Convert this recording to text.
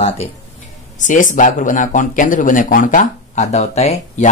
बात है। शेष भाग पर बना कोण केंद्र पर बने कोण का आधा होता है।